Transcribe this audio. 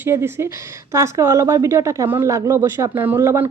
দিছি। তো আজকে অল ওভার ভিডিওটা কেমন লাগলো অবশ্যই আপনার মূল্যবান।